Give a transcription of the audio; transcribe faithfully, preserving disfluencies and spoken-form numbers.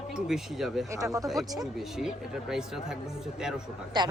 একটু বেশি যাবে, এটা কত পড়ছে? হালকা একটু বেশি। এটার প্রাইসটা থাকবে হচ্ছে তেরোশো টাকা।